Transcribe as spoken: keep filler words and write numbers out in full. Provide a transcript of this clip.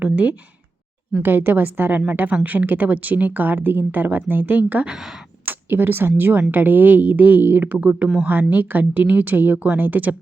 ఉంటుంది. ఇంకైతే వస్తారనమాట ఫంక్షన్కి అయితే వచ్చి కార్ దిగిన తర్వాతనైతే ఇంకా ఎవరు సంజు అంటాడే, ఇదే ఏడుపు గుట్టు మొహాన్ని కంటిన్యూ చెయ్యకు అని అయితే చెప్తాడు.